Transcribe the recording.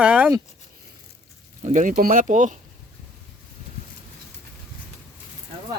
Ang galing pumala po. Ano ba?